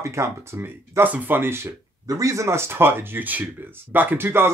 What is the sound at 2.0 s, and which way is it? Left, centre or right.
Speech, right.